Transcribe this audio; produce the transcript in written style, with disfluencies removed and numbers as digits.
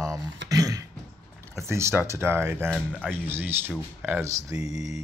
If these start to die, then I use these two as the